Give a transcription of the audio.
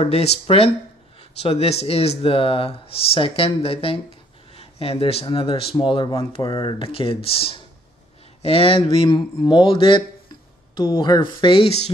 This print. So this is the second, I think. And there's another smaller one for the kids. And we mold it to her face.